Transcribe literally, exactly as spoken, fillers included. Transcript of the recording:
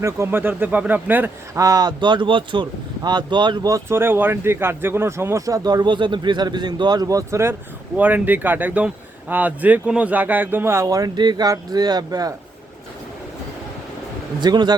Company তরফ থেকে পাবেন আপনার দশ বছর দশ বছরের ওয়ারেন্টি কার্ড। যে কোনো সমস্যা দশ বছর একদম ফ্রি সার্ভিসিং, দশ বছরের ওয়ারেন্টি কার্ড একদম যে কোনো জায়গায় একদম ওয়ারেন্টি কার্ড যে কোনো জায়গায়।